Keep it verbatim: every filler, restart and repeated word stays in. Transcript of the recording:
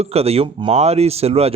கதையும் மாரி செல்வராஜ்.